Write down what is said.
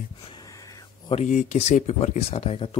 और ये कैसे पेपर के साथ आएगा। तो।